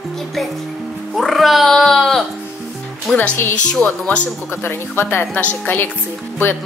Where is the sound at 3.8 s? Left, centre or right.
Centre.